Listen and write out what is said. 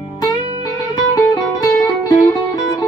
(no speech)